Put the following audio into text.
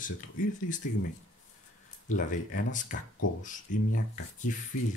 Το ήρθε η στιγμή. Δηλαδή ένας κακός ή μια κακή φίλη.